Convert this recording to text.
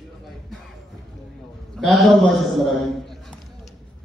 Background voices लगाइए।